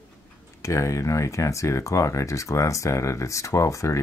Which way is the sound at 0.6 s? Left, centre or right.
Left.